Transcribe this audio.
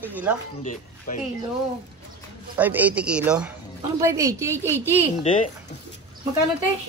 Kilo? Hindi. 5. Kilo. 580 kilo. Ano 580? 880. Hindi. Magkano, te?